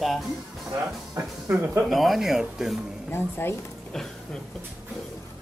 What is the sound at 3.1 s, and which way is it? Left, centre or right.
Speech, left.